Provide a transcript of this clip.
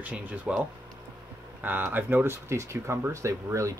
Change as well. I've noticed with these cucumbers, they've really